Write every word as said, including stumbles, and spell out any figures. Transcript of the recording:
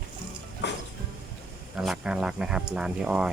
น่ารักน่ารักนะครับ ร้านพี่อ้อย